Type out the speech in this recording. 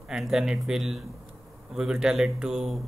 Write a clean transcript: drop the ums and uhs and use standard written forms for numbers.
And then we will tell it to